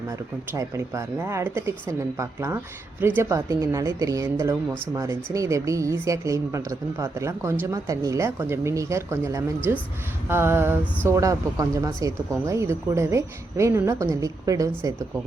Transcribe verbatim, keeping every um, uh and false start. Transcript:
இருக்கும். ட்ரை பண்ணி பாருங்கள். அடுத்த டிப்ஸ் என்னென்னு பார்க்கலாம். ஃப்ரிட்ஜை பார்த்தீங்கன்னாலே தெரியும் எந்த அளவு மோசமாக இருந்துச்சுன்னு. இதை எப்படி ஈஸியாக க்ளீன் பண்ணுறதுன்னு பார்த்துடலாம். கொஞ்சமாக தண்ணியில் கொஞ்சம் வினிகர், கொஞ்சம் lemon juice, soda உப்பு கொஞ்சமாக சேர்த்துக்கோங்க. இது கூடவே வேணும்னா கொஞ்சம் லிக்விடும் சேர்த்துக்கோங்க.